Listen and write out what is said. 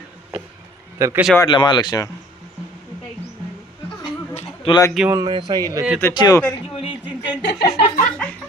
तर कशा वाटल्या महालक्ष्मी? तुला घेऊन नाही सांगितलं, तिथं ठेव. घेऊन यायची.